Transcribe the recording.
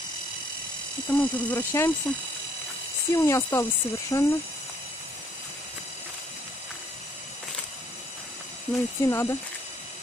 Это мы уже возвращаемся. Сил не осталось совершенно. Но идти надо.